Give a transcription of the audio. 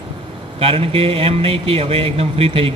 કારણ કે એમ નહીં કે હવે એકદમ ફ્રી થઈ.